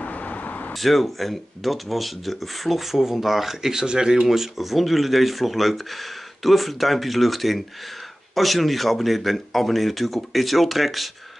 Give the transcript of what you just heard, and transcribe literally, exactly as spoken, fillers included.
Zo, en dat was de vlog voor vandaag. Ik zou zeggen jongens, vonden jullie deze vlog leuk? Doe even het duimpje de lucht in. Als je nog niet geabonneerd bent, abonneer natuurlijk op It's Ultrax.